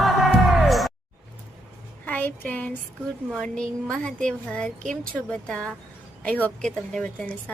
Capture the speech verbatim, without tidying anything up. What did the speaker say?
Hi friends, good morning, Mahadev Har. કેમ છો બધા? I hope કે તમને બધાને.